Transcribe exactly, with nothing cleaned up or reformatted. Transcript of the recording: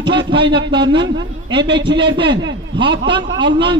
Ülke kaynaklarının emekçilerden, halktan alınan